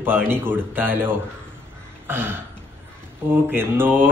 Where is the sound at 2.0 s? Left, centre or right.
Centre.